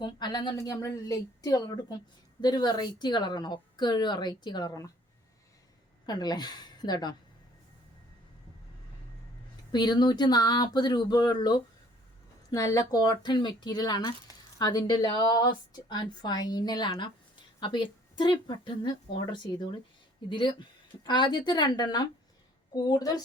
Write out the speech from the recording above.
അല്ലാന്നുണ്ടെങ്കിൽ നമ്മൾ light colour എടുക്കും. ഇതൊരു വെറൈറ്റി കളറാണ്, ഒക്കെ ഒരു വെറൈറ്റി കളറാണ്. കണ്ടല്ലേ? ഇതാട്ടോ. ഇപ്പം 240 രൂപയുള്ളൂ. നല്ല കോട്ടൺ മെറ്റീരിയലാണ്. അതിന്റെ ലാസ്റ്റ് ആൻഡ് ഫൈനലാണ്. അപ്പോൾ എത്രയും പെട്ടെന്ന് ഓർഡർ ചെയ്തോളൂ. ഇതിൽ ആദ്യത്തെ രണ്ടെണ്ണം കൂടുതൽ.